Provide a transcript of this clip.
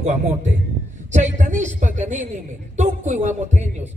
Guamote. Chayta nishpaka ninimi, tukuy guamoteños.